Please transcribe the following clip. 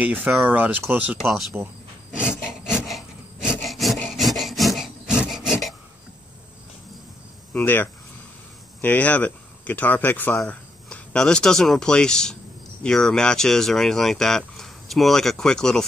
Get your ferro rod as close as possible. And there. There you have it. Guitar pick fire. Now this doesn't replace your matches or anything like that. It's more like a quick little